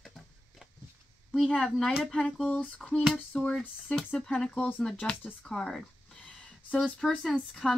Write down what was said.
We have Knight of Pentacles, Queen of Swords, Six of Pentacles, and the Justice card. So this person's